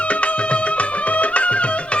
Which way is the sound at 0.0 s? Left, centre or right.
Left.